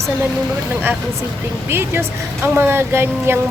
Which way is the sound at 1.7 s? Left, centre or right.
Right.